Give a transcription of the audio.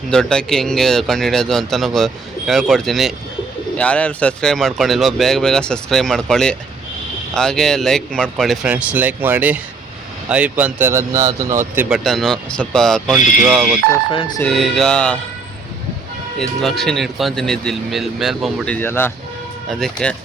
ದೊಡ್ಡ ಹಕ್ಕಿ ಹೆಂಗೆ ಕಂಡುಹಿಡಿಯೋದು ಅಂತಲೂ ಹೇಳ್ಕೊಡ್ತೀನಿ. ಯಾರ್ಯಾರು ಸಬ್ಸ್ಕ್ರೈಬ್ ಮಾಡ್ಕೊಂಡಿಲ್ವೋ ಬೇಗ ಬೇಗ ಸಬ್ಸ್ಕ್ರೈಬ್ ಮಾಡ್ಕೊಳ್ಳಿ. ಹಾಗೆ ಲೈಕ್ ಮಾಡ್ಕೊಳ್ಳಿ ಫ್ರೆಂಡ್ಸ್. ಲೈಕ್ ಮಾಡಿ, ಹೈಪ್ ಅಂತ ಇರೋದನ್ನ ಅದನ್ನು ಒತ್ತಿ ಬಟನ್ನು, ಸ್ವಲ್ಪ ಅಕೌಂಟ್ ಗ್ರೋ ಆಗುತ್ತೆ ಫ್ರೆಂಡ್ಸ್. ಈಗ ಇದು ಮಕ್ಷಿನ ಇಟ್ಕೊತೀನಿ. ಇದು ಇಲ್ಲಿ ಮೇಲೆ ಮೇಲೆ ಬಂದ್ಬಿಟ್ಟಿದೆಯಲ್ಲ, ಅದಕ್ಕೆ.